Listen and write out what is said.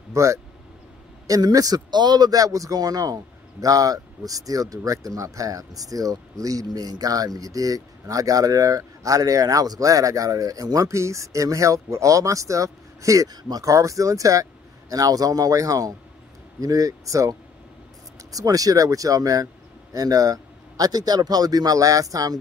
But in the midst of all of that was going on, God was still directing my path and still leading me and guiding me, you dig? And I got out of there, and I was glad I got out of there in one piece, in health, with all my stuff. Here, my car was still intact, and I was on my way home. You know, so just want to share that with y'all, man. And I think that'll probably be my last time.